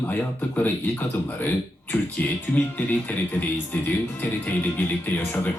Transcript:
Ay'a attıkları ilk adımları Türkiye tüm ilkleri TRT'de izledi, TRT ile birlikte yaşadı.